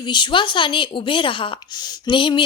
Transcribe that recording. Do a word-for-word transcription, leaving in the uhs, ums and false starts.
विश्वासाने उभे राहा. नेहमी.